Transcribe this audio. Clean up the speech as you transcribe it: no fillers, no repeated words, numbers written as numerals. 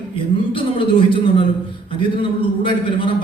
എന്ത് നമ്മൾ ദ്രോഹിച്ചെന്ന് പറഞ്ഞാലും അദ്ദേഹത്തിന് നമ്മൾ റൂഡായിട്ട് പെരുമാറാൻ.